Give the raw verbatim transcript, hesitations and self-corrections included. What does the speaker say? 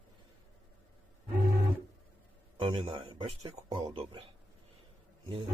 Оминає. Бачите, як упало добре. Ні.